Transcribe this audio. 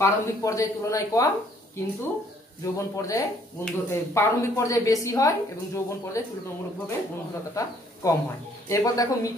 প্রারম্ভিক পর্যায়ের তুলনায় কম, কিন্তু যৌবন পর্যায়ে প্রারম্ভিক পর্যায়ে বেশি হয় এবং যৌবন পর্যায়ে তুলনামূলকভাবে বন্ধুরতাটা কম হয়। এরপর দেখো।